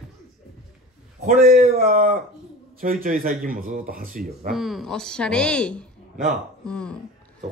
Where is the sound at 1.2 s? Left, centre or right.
Right.